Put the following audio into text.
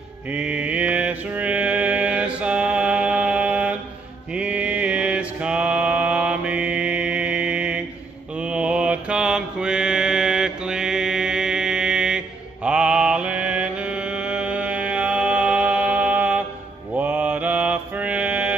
He is risen. He is coming. Lord, come quickly. Hallelujah. What a friend.